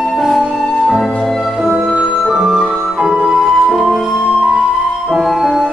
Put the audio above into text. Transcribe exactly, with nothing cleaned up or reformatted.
(no speech)